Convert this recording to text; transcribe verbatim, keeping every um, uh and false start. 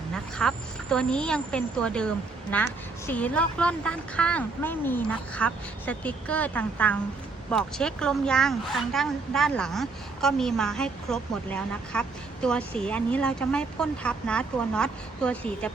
นะครับ ตัวนี้ยังเป็นตัวเดิมนะ สีลอกล่อนด้านข้างไม่มีนะครับ สติกเกอร์ต่างๆ บอกเช็คลมยางทางด้านด้านหลัง ก็มีมาให้ครบหมดแล้วนะครับ ตัวสีอันนี้เราจะไม่พ่นทับนะ ตัวน็อตตัวสีจะ